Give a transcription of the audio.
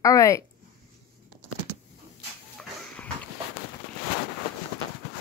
Alright.